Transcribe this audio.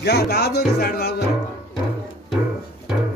या दादोरी साइड बाबा।